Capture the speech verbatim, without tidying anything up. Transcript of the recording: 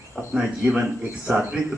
अपना जीवन एक सात्विक।